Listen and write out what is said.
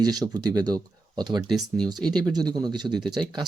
নিজস্ব প্রতিবেদক অথবা ডেস্ক নিউজ, এই টাইপের যদি কোনো কিছু দিতে চাই।